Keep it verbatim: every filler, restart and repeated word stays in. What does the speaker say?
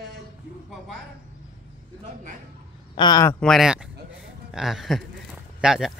À, à ngoài này ạ. À, dạ dạ.